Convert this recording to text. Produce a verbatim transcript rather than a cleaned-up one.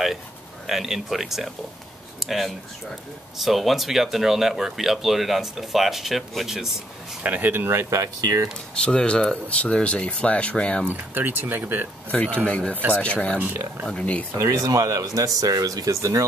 And input example. And so once we got the neural network, we uploaded it onto the flash chip, which is kind of hidden right back here. So there's a so there's a flash RAM, thirty-two megabit, thirty-two megabit flash RAM yeah. underneath. And the reason why that was necessary was because the neural